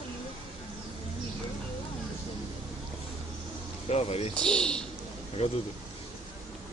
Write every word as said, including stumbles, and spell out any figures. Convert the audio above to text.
Però fai lì. Acá tutto.